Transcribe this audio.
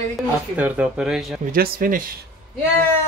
After the operation, we just finished. Yeah!